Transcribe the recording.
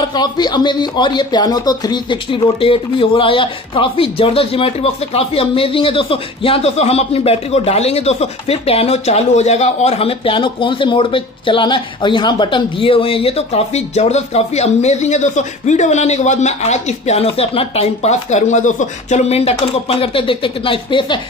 काफी अमेजिंग। और ये पियानो तो 360 रोटेट भी हो रहा है, काफी जबरदस्त ज्योमेट्री बॉक्स है, काफी अमेजिंग है दोस्तों। यहाँ दोस्तों हम अपनी बैटरी को डालेंगे दोस्तों, फिर पियानो चालू हो जाएगा और हमें पियानो कौन से मोड पे चलाना है और यहाँ बटन दिए हुए हैं। ये तो काफी जबरदस्त, काफी अमेजिंग है दोस्तों। वीडियो बनाने के बाद मैं आज इस पियानो से अपना टाइम पास करूंगा दोस्तों। चलो मेन ढक्कन को ओपन करते हैं, देखते हैं कितना स्पेस है।